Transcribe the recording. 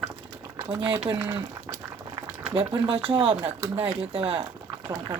พ่อใหญ่เพิ่น แบบเพิ่นบ่ชอบน่ะกินได้อยู่แต่ว่าของ